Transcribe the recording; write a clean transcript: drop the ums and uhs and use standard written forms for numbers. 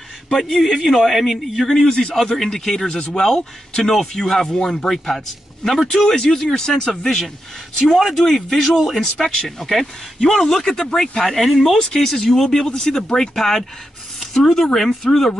But you know, I mean, you're going to use these other indicators as well to know if you have worn brake pads. Number two is using your sense of vision. So you want to do a visual inspection, okay? You want to look at the brake pad, and in most cases, you will be able to see the brake pad through the rim, through the